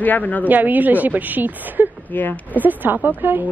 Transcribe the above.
We have another one. Yeah, we usually sleep with sheets. Yeah. Is this top okay?